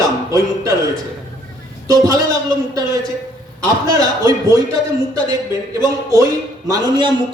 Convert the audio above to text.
ওই মুখটা রয়েছে, তো ভালো লাগলো মুখটা রয়েছে। আপনারা ওই বইটাতে মুখটা দেখবেন এবং ওই মাননীয়।